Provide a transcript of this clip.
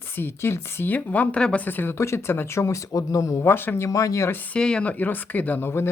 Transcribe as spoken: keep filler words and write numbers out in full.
Ці тільці, вам треба сосредоточитися на чомусь одному. Ваше внимание розсіяно і розкидано. Ви не